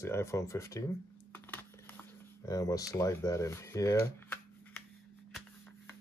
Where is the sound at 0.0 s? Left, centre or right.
Centre.